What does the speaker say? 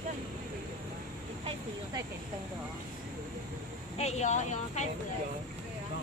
开始有在点灯的哦。哎，有开始了。有。